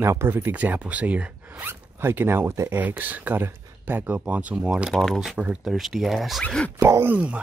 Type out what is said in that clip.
Now, perfect example, say you're hiking out with the ex, got to pack up on some water bottles for her thirsty ass. Boom!